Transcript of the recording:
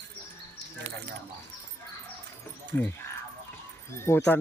นี่ โอ้ ตัน